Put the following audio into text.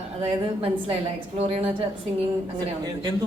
അതായത് മനസ്സിലായില്ല, എക്സ്പ്ലോർ ചെയ്യണമെന്ന് വെച്ചാൽ സിംഗിങ് അങ്ങനെയാണോ? എന്ത്?